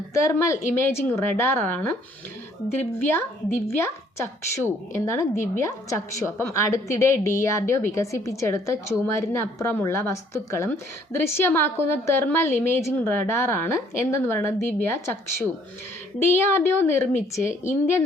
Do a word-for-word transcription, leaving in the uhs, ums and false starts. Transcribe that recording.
Thermal imaging റഡാറാണ് ദിവ്യ ദിവ്യ ചക്ഷു. എന്താണ് ദിവ്യ ചക്ഷു? അപ്പം അടുത്തിടെ D R D O വികസിപ്പിച്ചെടുത്ത ചുമരിനപ്പുറമുള്ള വസ്തുക്കളും ദൃശ്യമാക്കുന്ന തെർമൽ ഇമേജിംഗ് റഡാറാണ് എന്തെന്ന് പറയുന്നത്? ദിവ്യ ചക്ഷു. D R D O നിർമ്മിച്ച് ഇന്ത്യൻ.